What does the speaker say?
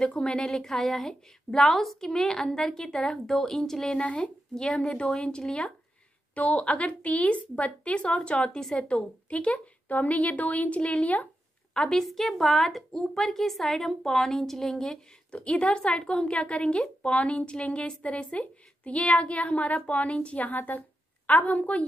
देखो मैंने लिखाया है, ब्लाउज में अंदर की तरफ 2 इंच लेना है, ये हमने 2 इंच लिया। तो अगर 30, 32 और 34 है तो ठीक है, तो हमने ये 2 इंच ले लिया। अब इसके बाद ऊपर की साइड हम 0.75 इंच लेंगे, तो इधर साइड को हम क्या करेंगे, 0.75 इंच लेंगे इस तरह से। तो ये आ गया हमारा 0.75 इंच यहाँ तक। अब हमको